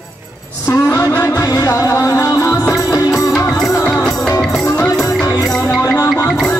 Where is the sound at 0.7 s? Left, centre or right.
Left.